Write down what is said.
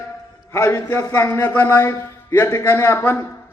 हा इतिहास सांगण्याचा नाही. या ठिकाणी आपण.